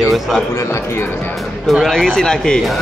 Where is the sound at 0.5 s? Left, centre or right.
Left.